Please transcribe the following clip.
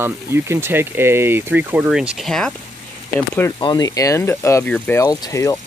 You can take a 3/4 inch cap and put it on the end of your bale tail.